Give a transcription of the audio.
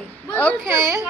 Okay.